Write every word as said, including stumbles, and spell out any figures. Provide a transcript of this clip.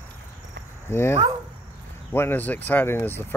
Yeah. Wasn't as exciting as the first.